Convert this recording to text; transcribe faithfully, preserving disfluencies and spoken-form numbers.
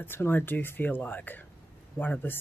That's when I do feel like one of the